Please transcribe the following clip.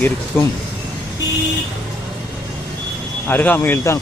இருக்கும். அருகாமையில்தான்.